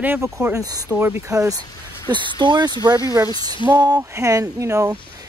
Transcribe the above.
I didn't record in the store because the store is very, very small, and you know,